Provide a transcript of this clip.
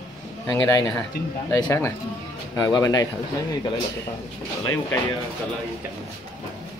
Ngay đây nè ha, đây sát nè. Rồi qua bên đây thử. Lấy cà lê lật cho tao. Lấy một cây cà lê chặn.